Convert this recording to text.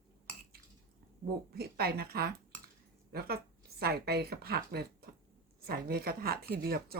บุพริกไปนะคะ แล้วก็ใส่ไปกับผักเลย ใส่ในกระทะทีเดียวจบ